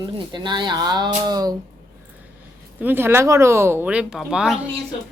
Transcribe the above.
নিতে নাই। আও, তুমি খেলা করো। ওরে বাবা।